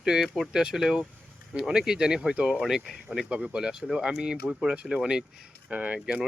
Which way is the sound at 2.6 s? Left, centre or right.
Centre.